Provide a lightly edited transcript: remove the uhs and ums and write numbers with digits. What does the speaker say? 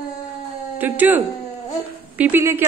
Tuktuk PP लेके।